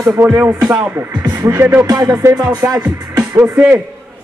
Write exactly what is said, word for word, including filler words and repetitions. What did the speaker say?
Eu vou ler um salmo, porque meu pai já sem maldade. Você.